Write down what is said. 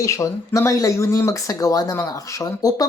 Na may layuning magsagawa ng mga aksyon upang